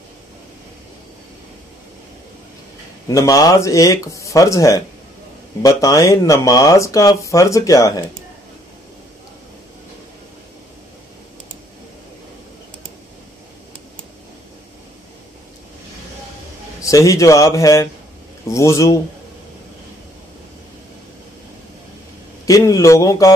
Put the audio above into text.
नमाज एक फर्ज है, बताएं नमाज का फर्ज क्या है? सही जवाब है वुज़ू। किन लोगों का